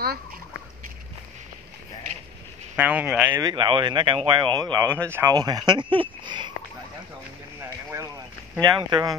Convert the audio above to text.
Không, lại biết lội thì nó càng quay, còn biết lội nó sâu. Dám cho.